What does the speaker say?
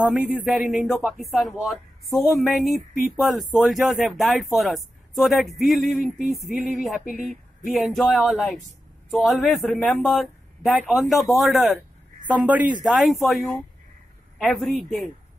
Hamid is there in Indo-Pakistan war. So many people, soldiers have died for us so that we live in peace, we live happily, we enjoy our lives. So always remember that on the border, somebody is dying for you every day.